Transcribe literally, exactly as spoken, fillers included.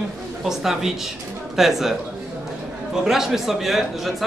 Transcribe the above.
Postawić tezę. Wyobraźmy sobie, że